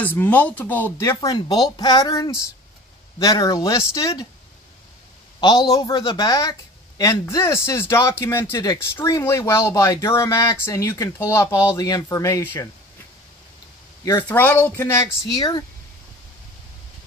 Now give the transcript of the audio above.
Multiple different bolt patterns that are listed all over the back, and this is documented extremely well by Duramax, and you can pull up all the information. Your throttle connects here.